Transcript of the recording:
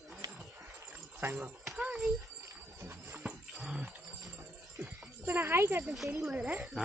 சாயங்காலம். ஹாய். இப்போ நான் ஹாய் காட்டுறேன், தெரியுமா அதில்?